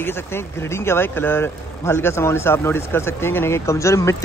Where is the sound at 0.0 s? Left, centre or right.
Centre.